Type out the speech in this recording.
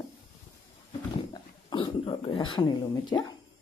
সুন্দৰকৈ সানি ল'ম এতিয়া।